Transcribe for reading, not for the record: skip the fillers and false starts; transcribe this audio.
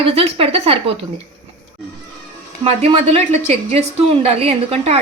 Whistles పెడితే సరిపోతుంది. మధ్య మధ్యలో ఇట్లా చెక్ చేస్తూ ఉండాలి, ఎందుకంటే.